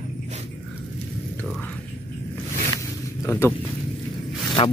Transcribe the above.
Tuh. Untuk